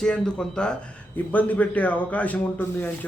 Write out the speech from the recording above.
కొంత ఇబ్బంది పెట్టే అవకాశం ఉంటుంది అని.